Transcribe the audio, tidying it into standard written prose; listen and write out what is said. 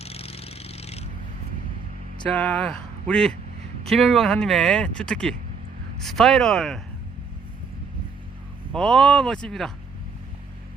자, 우리 김영규 강사님의 주특기 spiral. 멋집니다.